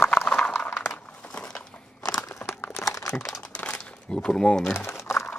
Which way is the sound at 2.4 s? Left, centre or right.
Left.